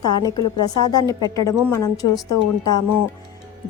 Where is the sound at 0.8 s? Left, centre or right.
Centre.